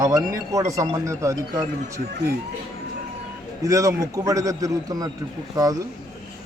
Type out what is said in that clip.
అవన్నీ కూడా సంబంధిత అధికారులకు చెప్పి, ఇదేదో మొక్కుబడిగా తిరుగుతున్న ట్రిప్ కాదు.